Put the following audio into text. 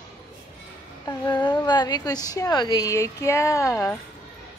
भाभी गुस्सा हो गई है क्या?